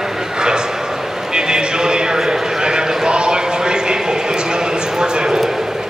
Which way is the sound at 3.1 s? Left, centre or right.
Right.